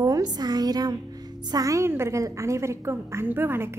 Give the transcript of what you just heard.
ஓம் சாய்ராம். சாய் அன்பர்கள் அனைவருக்கும் அன்பு வணக்கம்.